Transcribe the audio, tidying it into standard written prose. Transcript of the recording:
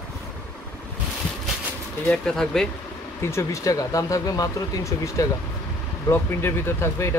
এই একটা থাকবে 320 টাকা, দাম থাকবে মাত্র 320 টাকা। ব্লক প্রিন্টের ভিতর থাকবে এটা।